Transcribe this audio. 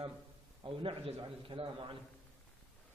أو نعجز عن الكلام عنه.